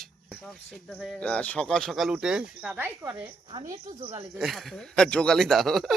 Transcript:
সব সিদ্ধ হয়ে গেল। সকাল সকাল উঠে দাদাই করে, আমি একটু জোগালি দিই সাথে। জোগালি দাও।